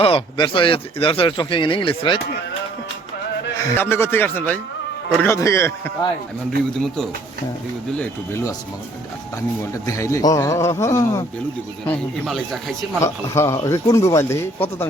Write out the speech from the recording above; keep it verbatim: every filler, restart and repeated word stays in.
Oh, that's why that's why talking in English, right? আপনি কোথা থেকে আসছেন ভাই? কোথা থেকে? আমি রিভিউ দিব তো, রিভিউ দিলে একটু ভ্যালু আছে, দামি মোবাইলটা দেখাইলে ও, ও, ও, ভ্যালু দিব যে এই মালে যা খাইছে মাল ভালো। হ্যাঁ, কোন মোবাইল দেখি কত দাম?